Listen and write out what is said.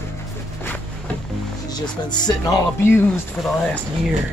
She's just been sitting all abused for the last year.